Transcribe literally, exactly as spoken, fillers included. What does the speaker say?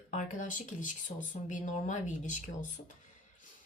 Arkadaşlık ilişkisi olsun, bir normal bir ilişki olsun.